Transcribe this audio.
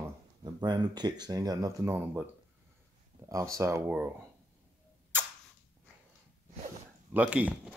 The brand new kicks. They ain't got nothing on them but the outside world. Lucky.